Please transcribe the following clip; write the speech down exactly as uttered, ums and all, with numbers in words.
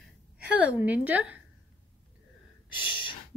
Hello, Ninja. Shh.